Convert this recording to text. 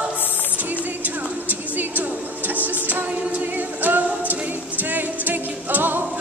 Easy come, easy go. That's just how you live. Oh, take, take, take it all.